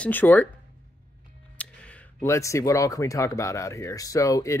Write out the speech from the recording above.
And short. Let's see, what all can we talk about out here? So it